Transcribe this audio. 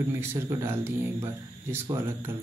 Mixture को डाल दिए एक बार, जिसको अलग कर।